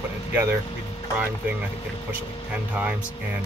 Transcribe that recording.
Putting it together, we did the prime thing. I think they had to push it like 10 times, and